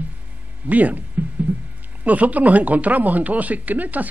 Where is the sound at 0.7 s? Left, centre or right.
Right.